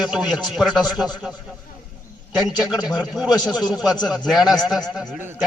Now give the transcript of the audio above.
तो एक्सपर्ट असतो, त्यांच्याकडे भरपूर अशा स्वरूपाचं ज्ञान असतं.